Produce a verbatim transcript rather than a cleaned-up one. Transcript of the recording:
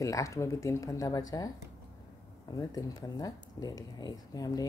Last में भी तीन फंदा बचा है, हमने तीन फंदा ले लिया है। इसमें हमने।